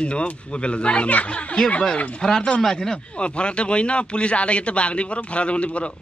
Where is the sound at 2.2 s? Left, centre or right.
Centre.